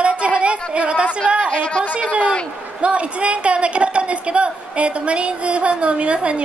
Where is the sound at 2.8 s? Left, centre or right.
Right.